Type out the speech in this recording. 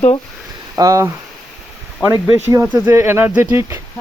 তো অনেক বেশি হচ্ছে যে এনার্জেটিক।